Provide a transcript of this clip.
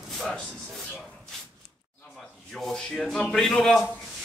Baš si se Nama još jedna prinova.